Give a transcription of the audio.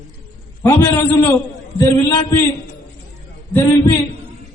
రాబోయే రోజుల్లో there will be.